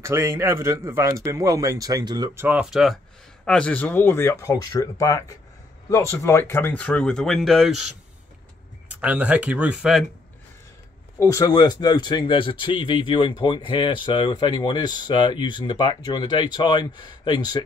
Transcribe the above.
Clean, evident the van's been well maintained and looked after, as is all the upholstery at the back. Lots of light coming through with the windows and the Heki roof vent. Also worth noting, there's a TV viewing point here, so if anyone is using the back during the daytime, they can sit